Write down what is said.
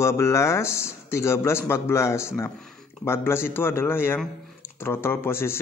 12, 13, 14. Nah, 14 itu adalah yang throttle posisi.